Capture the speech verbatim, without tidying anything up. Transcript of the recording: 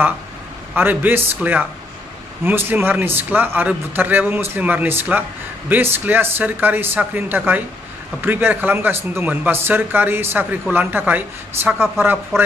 आरो बे सिख्लाया मुस्लिम हारिनि सिख्ला आरो बुथारग्रायाबो मुस्लिम हारिनि सिख्ला। बे सिख्लाया सोरखारि साख्रिनि थाखाय प्रिपेयार खालामगासिनो दंमोन बा सोरखारि साख्रिखौ लानो थाखाय साखा फारा फराय।